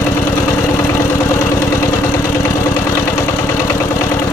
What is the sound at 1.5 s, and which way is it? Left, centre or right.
Vehicle, left.